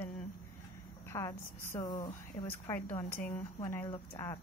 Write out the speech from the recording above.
Pads, so it was quite daunting when I looked at.